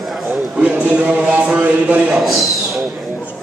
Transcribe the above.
We got a $10 offer. Anybody else?